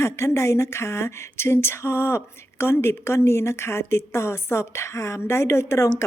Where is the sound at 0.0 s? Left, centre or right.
Left.